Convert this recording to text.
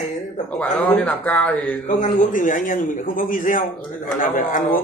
Không phải nó đi làm ca thì không ăn uống thì anh em mình lại không có video. Là về ăn uống.